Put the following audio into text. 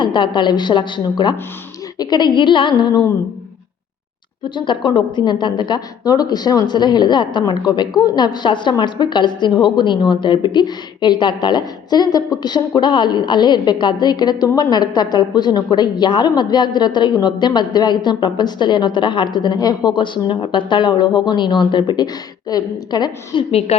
ಅಂತ ಇರ್ತಾಳೆ ವಿಶಾಲಾಕ್ಷಿನೂ ಕೂಡ. ಈ ಕಡೆ ಇಲ್ಲ, ನಾನು ಪೂಜನ್ ಕರ್ಕೊಂಡು ಹೋಗ್ತೀನಿ ಅಂತ ಅಂದಾಗ, ನೋಡು ಕಿಶನ್, ಒಂದ್ಸಲ ಹೇಳಿದ್ರೆ ಅರ್ಥ ಮಾಡ್ಕೋಬೇಕು, ನಾವು ಶಾಸ್ತ್ರ ಮಾಡಿಸ್ಬಿಟ್ಟು ಕಳಿಸ್ತೀನಿ, ಹೋಗು ನೀನು ಅಂತ ಹೇಳ್ಬಿಟ್ಟು ಹೇಳ್ತಾ ಇರ್ತಾಳೆ. ಸರಿ ಅಂತ ಕಿಶನ್ ಕೂಡ ಅಲ್ಲೇ ಇರಬೇಕಾದ್ರೆ ಈ ಕಡೆ ತುಂಬ ನಡುಗ್ತಾ ಇರ್ತಾಳೆ ಪೂಜೆನೂ ಕೂಡ. ಯಾರು ಮದುವೆ ಆಗದಿರೋ ಥರ ಇವನೊಬ್ಬನೇ ಮದುವೆ ಆಗಿದ್ದಾನೆ ಪ್ರಪಂಚದಲ್ಲಿ ಅನ್ನೋ ಥರ ಹಾಡ್ತಿದ್ದಾನೆ. ಹೇ ಹೋಗೋ ಸುಮ್ಮನೆ, ಬರ್ತಾಳೆ ಅವಳು, ಹೋಗೋ ನೀನು ಅಂತ ಹೇಳ್ಬಿಟ್ಟು ಈ ಕಡೆ.